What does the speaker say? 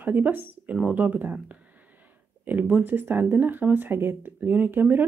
دي بس الموضوع بتاعنا. ال bone cyst عندنا خمس حاجات: ال unicameral.